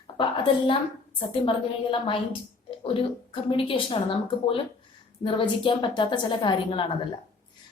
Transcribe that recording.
അപ്പൊ അതെല്ലാം സത്യം പറഞ്ഞു കഴിഞ്ഞാൽ ആ മൈൻഡ് ഒരു കമ്മ്യൂണിക്കേഷനാണ്. നമുക്ക് പോലും നിർവചിക്കാൻ പറ്റാത്ത ചില കാര്യങ്ങളാണ് അതെല്ലാം.